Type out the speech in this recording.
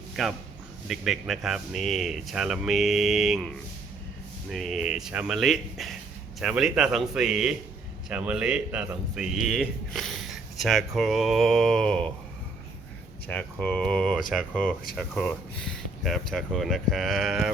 กับเด็กๆนะครับ นี่ชาลมิง นี่ชามะลิ ชามะลิตาสองสี ชามะลิตาสองสี ชาโค ชาโค ชาโค ชาโค ครับชาโคนะครับ